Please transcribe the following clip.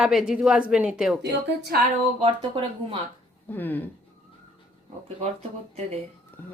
যাবে, জিজু আসবে নিতে ওকে। তুই ওকে ছাড়, ও গর্ত করে ঘুমাক। ওকে গর্ত করতে দে।